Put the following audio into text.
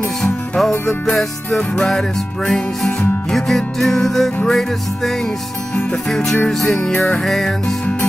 All the best the brightest brings. You could do the greatest things. The future's in your hands.